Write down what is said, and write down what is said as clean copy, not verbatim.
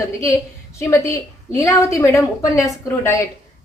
Shrimati Leelavathi madam, ಉಪನ್ಯಾಸಕರು, diet.